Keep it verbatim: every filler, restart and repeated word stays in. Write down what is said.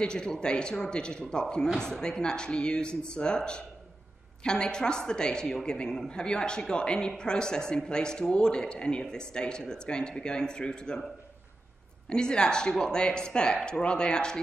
Digital data or digital documents that they can actually use and search? Can they trust the data you're giving them? Have you actually got any process in place to audit any of this data that's going to be going through to them? And is it actually what they expect, or are they actually